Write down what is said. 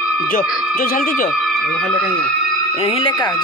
जो जो जल्दी जो। वहाँ लेकर। यहीं लेकर।